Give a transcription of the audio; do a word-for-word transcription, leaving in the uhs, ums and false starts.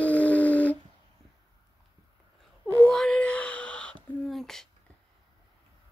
What?